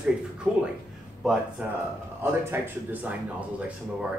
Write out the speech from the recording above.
Great for cooling, but other types of design nozzles, like some of our